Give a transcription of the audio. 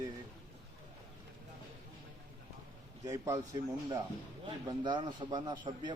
જયપાલસિંહ મુંડા એ બંધારણ સભાના સભ્ય.